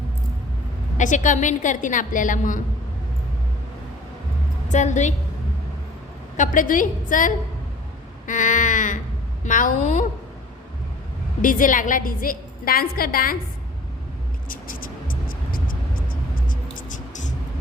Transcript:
असे कमेंट करतील आपल्याला मग. चल धुई कपडे धुई चल. हां माऊ, डीजे लागला, डीजे. डान्स कर डान्स.